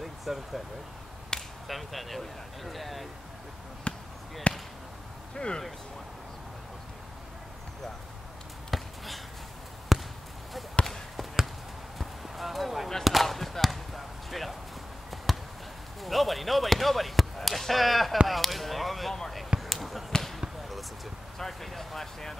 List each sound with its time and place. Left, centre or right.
0.0 s vehicle: centre
1.3 s whip: centre
1.7 s speech: centre
3.9 s basketball bounce: left
4.5 s speech: left
8.6 s basketball bounce: centre
12.0 s a sound: centre
13.0 s basketball bounce: centre
16.0 s speech: centre
18.2 s chop: centre
19.6 s basketball bounce: centre
20.1 s basketball bounce: centre
20.3 s basketball bounce: centre
21.4 s speech: centre